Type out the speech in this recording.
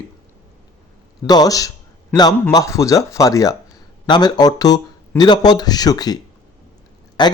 10, নাম মাহফুজা ফারিয়া। নামের অর্থ নিরাপদ, সুখী।